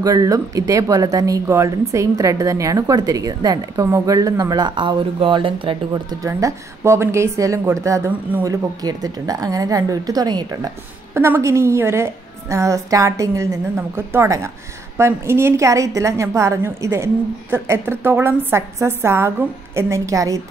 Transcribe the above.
മുകളിലും ഇതേപോലെ തന്നെ ഈ golden same thread തന്നെയാണ് കൊടുത്തിരിക്കുന്നത്. ഇതാണ് ഇപ്പോൾ മുകളിലും നമ്മൾ ആ ഒരു ഗോൾഡൻ ത്രെഡ് കൊടുത്തിട്ടുണ്ട്. ബോബൻ കേസിലും കൊടുത്ത് അതും നൂല് പൊക്കിയെടുത്തിട്ടുണ്ട്. അങ്ങനെ രണ്ടും ഇട്ട് തുടങ്ങിയിട്ടുണ്ട്. അപ്പം നമുക്കിനി ഈ ഒരു സ്റ്റാർട്ടിങ്ങിൽ നിന്ന് നമുക്ക് തുടങ്ങാം. അപ്പം ഇനി എനിക്കറിയത്തില്ല, ഞാൻ പറഞ്ഞു ഇത് എത്രത്തോളം സക്സസ് ആകും എന്നെനിക്കറിയത്തില്ല.